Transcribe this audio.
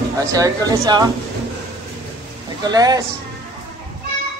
Ah, si Hercules, ah. Hercules!